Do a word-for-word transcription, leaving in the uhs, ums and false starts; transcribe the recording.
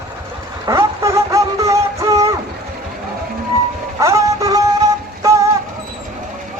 রক্ত যখন দিয়েছি, আরো দিল রক্ত।